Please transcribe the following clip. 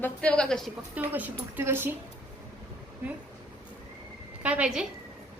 बघते बघा कशी, बघते बघ कशी, बघते कशी. हम्म? काय पाहिजे?